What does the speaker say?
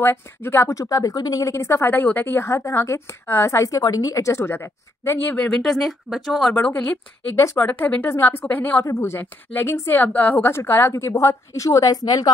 है जो कि आपको चुभता बिल्कुल भी नहीं है, लेकिन इसका फ़ायदा ये होता है कि ये हर तरह के साइज़ के अकॉर्डिंगली एडजस्ट हो जाता है। Then ये विंटर्स में बच्चों और बड़ों के लिए एक बेस्ट प्रोडक्ट है। विंटर्स में आप इसको पहने और फिर भूल जाएं। लेगिंग्स से अब होगा छुटकारा, क्योंकि बहुत इशू होता है स्मेल का।